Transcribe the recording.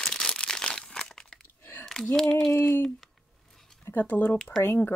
Yay! I got the little praying girl.